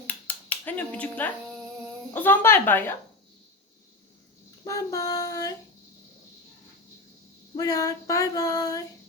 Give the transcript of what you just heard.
Hani öpücükler? O zaman bay bay yap. Bay bay. Bırak, bay bay.